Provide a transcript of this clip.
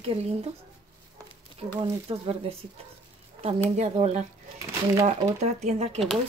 Qué lindos, qué bonitos verdecitos. También de a dólar. En la otra tienda que voy.